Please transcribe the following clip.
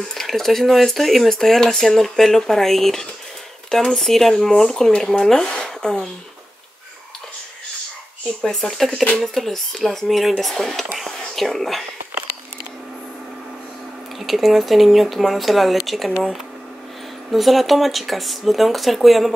Le estoy haciendo esto y me estoy alaciando el pelo para ir. Vamos a ir al mall con mi hermana. Y pues ahorita que termine esto las miro y les cuento qué onda. Aquí tengo a este niño tomándose la leche que no se la toma, chicas. Lo tengo que estar cuidando.